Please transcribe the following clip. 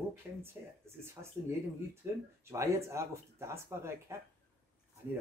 Wo kommt's her? Das ist fast in jedem Lied drin. Ich war jetzt auch auf der Dasbacher Kerb. Ah, nee,